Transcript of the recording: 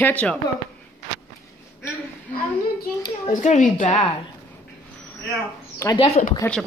Ketchup. I'm gonna drink it. It's gonna be bad. Yeah. I definitely put ketchup.